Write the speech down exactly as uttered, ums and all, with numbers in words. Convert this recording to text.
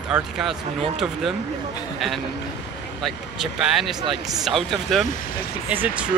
Antarctica is north of them, and like Japan is like south of them. Is it true?